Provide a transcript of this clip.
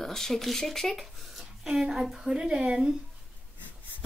Shaky, shake, shake. And I put it in.